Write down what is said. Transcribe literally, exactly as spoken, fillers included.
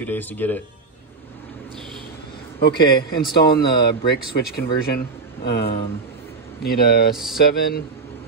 Two days to get it. Okay, installing the brake switch conversion. Um, need a seven.